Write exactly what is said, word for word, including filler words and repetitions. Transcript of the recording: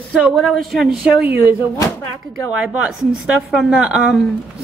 So what I was trying to show you is a while back ago I bought some stuff from the um,